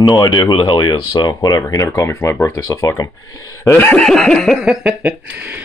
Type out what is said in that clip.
No idea who the hell he is, so whatever. He never called me for my birthday, so fuck him.